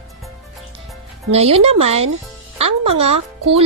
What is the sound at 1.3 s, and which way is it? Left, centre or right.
Speech, right.